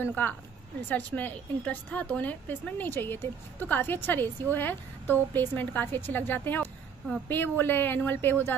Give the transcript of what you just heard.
उनका रिसर्च में इंटरेस्ट था तो उन्हें प्लेसमेंट नहीं चाहिए थे। तो काफ़ी अच्छा रेशियो है, तो प्लेसमेंट काफ़ी अच्छे लग जाते हैं। पे बोले एनुअल पे हो जाता।